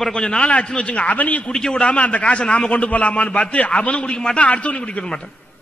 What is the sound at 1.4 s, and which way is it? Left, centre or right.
Speech, centre.